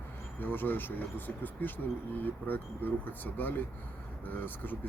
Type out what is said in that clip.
Я вважаю, що є досить успішним і проект буде рухатися далі. Скажу.